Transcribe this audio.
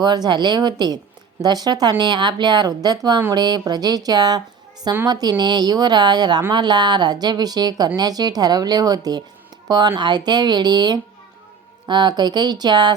झाले होते. दशरथाने आपल्या वृद्धत्वामुळे प्रजेच्या संमतीने युवराज रामाला राज्याभिषेक करण्याचे ठरवले होते. पण आयत्या वेळी कैकेयीच्या.